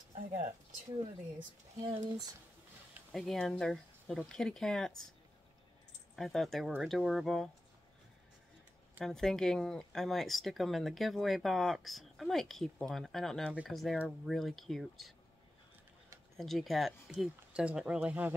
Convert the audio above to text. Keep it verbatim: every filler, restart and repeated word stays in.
I got two of these pins. Again, they're little kitty cats. I thought they were adorable. I'm thinking I might stick them in the giveaway box. I might keep one. I don't know, because they are really cute. And G-Cat, he doesn't really have